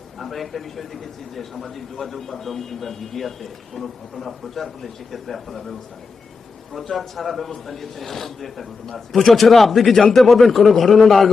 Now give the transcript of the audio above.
আমরা একটা বিষয় দেখেছি যে সামাজিক যোগাযোগ মাধ্যম কিংবা মিডিয়াতে কোনো ঘটনা প্রচার হলে সেক্ষেত্রে আপনারা ব্যবস্থা নেন। প্রচার ছাড়া ব্যবস্থা নিয়েছেন এরকম দু একটা ঘটনা আছে? প্রচার ছাড়া আপনি কি জানতে পারবেন কোনো ঘটনা না?